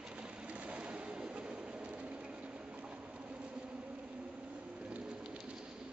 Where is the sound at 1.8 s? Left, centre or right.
Right.